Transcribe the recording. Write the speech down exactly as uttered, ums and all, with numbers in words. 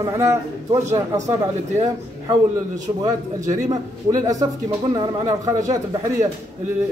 معناها توجه أصابع الاتهام حول شبهات الجريمة، وللأسف كما قلنا معناها الخرجات البحرية.